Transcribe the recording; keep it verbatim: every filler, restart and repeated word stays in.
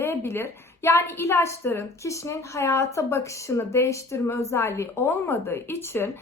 Yani ilaçların kişinin hayata bakışını değiştirme özelliği olmadığı için.